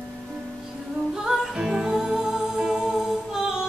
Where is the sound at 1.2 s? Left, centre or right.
Centre.